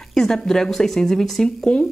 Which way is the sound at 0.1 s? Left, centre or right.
Centre.